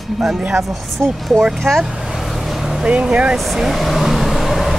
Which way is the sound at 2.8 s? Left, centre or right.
Right.